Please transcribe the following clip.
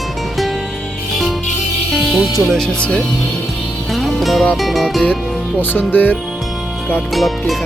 ফুল চলে এসেছে। আপনারা আপনাদের পছন্দের কাঠগোলাপটি এখানে।